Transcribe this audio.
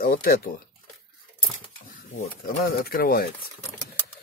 А вот эту. Вот, она открывается.